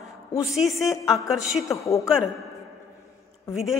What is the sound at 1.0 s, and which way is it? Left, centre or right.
A woman's voice, centre.